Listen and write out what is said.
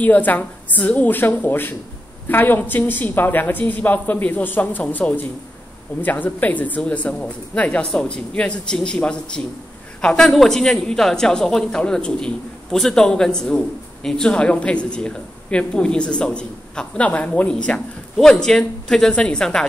第二章植物生活史，它用精细胞，两个精细胞分别做双重受精。我们讲的是被子植物的生活史，那也叫受精，因为是精细胞是精。好，但如果今天你遇到的教授或你讨论的主题不是动物跟植物，你最好用配子结合，因为不一定是受精。好，那我们来模拟一下，如果你今天推甄申请上大。